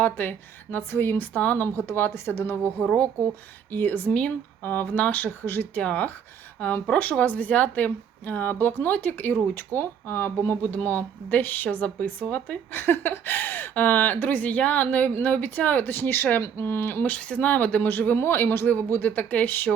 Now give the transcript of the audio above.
Над своїм станом, готуватися до нового року і змін в наших життях. Прошу вас взяти блокнотик і ручку, бо ми будемо дещо записувати. Друзі, я не обіцяю, точніше, ми ж всі знаємо, де ми живемо, і, можливо, буде таке, що